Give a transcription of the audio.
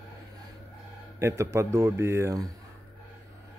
Это подобие.